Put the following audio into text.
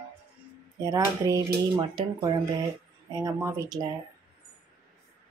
எறா gravy, mutton குழம்பு எங்கள் அம்மா வீட்டில்.